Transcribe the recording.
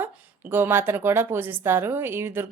గోమాతను కూడా పూజిస్తారు. ఈ దుర్గ.